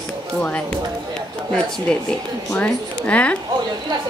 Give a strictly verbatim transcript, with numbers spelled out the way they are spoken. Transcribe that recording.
Ouais. Le petit bébé. Ouais. Hein?